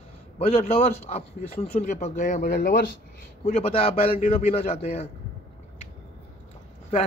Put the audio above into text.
Budget lovers, आप ये सुन सुन के पक गए हैं। बजट लवर्स, मुझे पता है आप वैलेंटिनो पीना चाहते हैं।